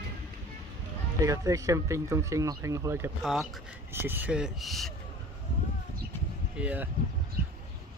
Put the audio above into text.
Because there's something something like a park. It's a church. Here.